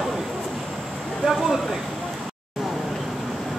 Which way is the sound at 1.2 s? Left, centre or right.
Centre.